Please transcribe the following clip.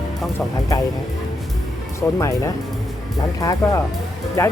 กล้องส่องทางไกลนะ โซนใหม่นะ ร้านค้าก็ย้าย